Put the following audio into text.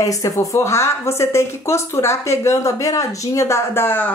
Se você for forrar, você tem que costurar pegando a beiradinha da